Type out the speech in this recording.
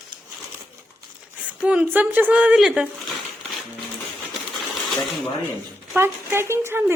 Spoon, चमचे सुद्धा दिले तर. पॅकिंग भारी आहे यांची. पॅकिंग छान.